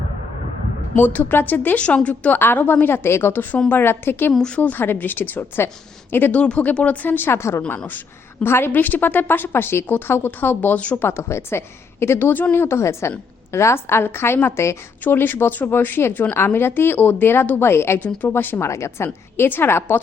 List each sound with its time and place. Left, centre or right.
0.9 s a woman's voice: left
2.4 s a woman's voice: left
4.3 s a woman's voice: centre
4.5 s a woman's voice: left
6.3 s speech: centre
7.3 s a woman's voice: left
10.8 s speech: left
11.2 s a woman's voice: left
15.0 s a woman's voice: left
18.6 s a woman's voice: left